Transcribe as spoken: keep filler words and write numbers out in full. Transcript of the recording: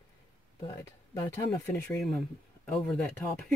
But by the time I finish reading them, I'm over that topic.